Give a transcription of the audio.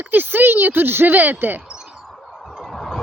Як ті свині тут живете?